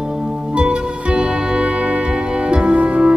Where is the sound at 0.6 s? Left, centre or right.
Right.